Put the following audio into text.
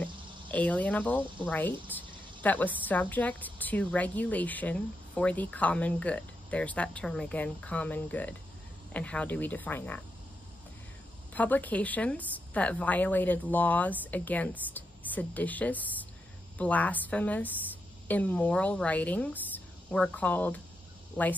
Inalienable right that was subject to regulation for the common good. There's that term again, common good. And how do we define that? Publications that violated laws against seditious, blasphemous, immoral writings were called licentious.